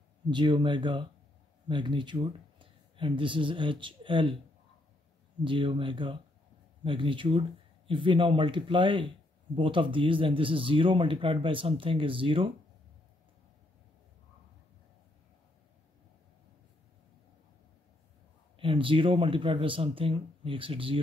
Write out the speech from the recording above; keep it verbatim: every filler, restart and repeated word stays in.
j omega magnitude, and this is H L j omega magnitude. If we now multiply both of these, then this is zero multiplied by something is zero, and zero multiplied by something makes it zero.